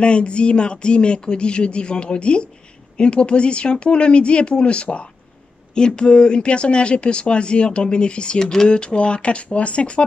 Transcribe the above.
Lundi, mardi, mercredi, jeudi, vendredi. Une proposition pour le midi et pour le soir. Une personne âgée peut choisir d'en bénéficier 2, 3, 4 fois, 5 fois.